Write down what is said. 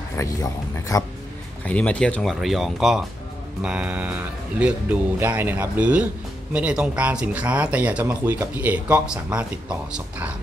ระยองนะครับ ใครที่มาเที่ยวจังหวัดระยองก็ มา เลือกดูได้นะครับ หรือไม่ได้ต้องการสินค้าแต่อยากจะมาคุยกับพี่เอกก็สามารถติดต่อสอบถาม